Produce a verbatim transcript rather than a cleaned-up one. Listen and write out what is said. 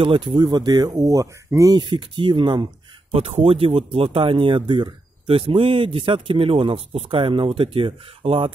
Делать выводы о неэффективном подходе вот латания дыр. То есть мы десятки миллионов спускаем на вот эти латки.